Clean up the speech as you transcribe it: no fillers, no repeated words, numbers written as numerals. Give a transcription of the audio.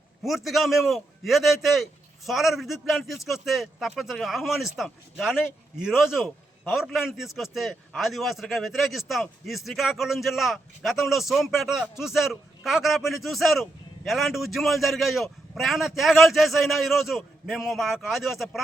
పూర్తిగా మేము ఏదైతే సోలార్ విద్యుత్ ప్లాంట్ తీసుకొస్తే తప్పనిసరిగా ఆహ్వానిస్తాం. కానీ ఈరోజు పవర్ ప్లాంట్ తీసుకొస్తే ఆదివాసులుగా వ్యతిరేకిస్తాం. ఈ శ్రీకాకుళం జిల్లా గతంలో సోంపేట చూశారు, కాకరాపల్లి చూశారు, ఎలాంటి ఉద్యమాలు జరిగాయో, ప్రాణ త్యాగాలు చేసైనా ఈరోజు మేము మా ఆదివాసీ.